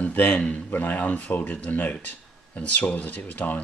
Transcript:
And then when I unfolded the note and saw that it was Darwin.